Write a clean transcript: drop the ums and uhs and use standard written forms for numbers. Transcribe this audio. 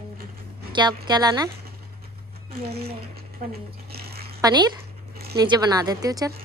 क्या क्या लाना है? पनीर। पनीर नीचे बना देती हूँ, चल।